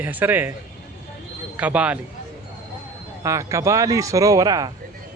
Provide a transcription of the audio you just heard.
ಹೆಸರೇ ಕಬಾಲಿ. ಆ ಕಬಾಲಿ ಸರೋವರ.